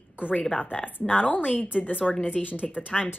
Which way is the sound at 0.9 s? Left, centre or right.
Left.